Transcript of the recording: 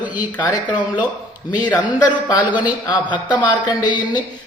ఈ కార్యక్రమంలో మీరందరూ పాల్గొని ఆ భక్త మార్కండేయుణ్ణి